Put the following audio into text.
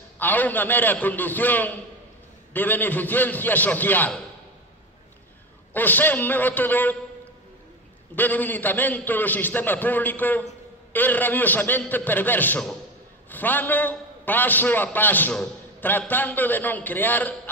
A unha mera condición de beneficencia social. O seu método de debilitamento do sistema público é rabiosamente perverso. Fano paso a paso, tratando de non crear.